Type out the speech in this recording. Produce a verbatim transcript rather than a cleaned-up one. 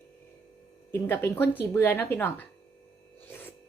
ติ๋มก็เป็นคนขี้เบื่อเนาะพี่น้อง